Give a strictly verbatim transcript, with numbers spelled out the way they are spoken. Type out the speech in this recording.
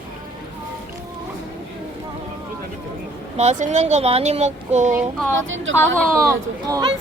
맛있는 거 많이 먹고. 사진 좀 많이 보내줘. 어.